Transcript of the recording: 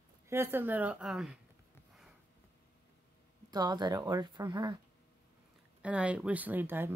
Here's the little doll that I ordered from her. And I recently dyed